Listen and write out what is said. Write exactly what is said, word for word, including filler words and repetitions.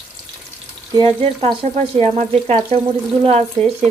পেঁয়াজের পাশাপাশি আমার যে কাঁচামরিচগুলো আছে সে।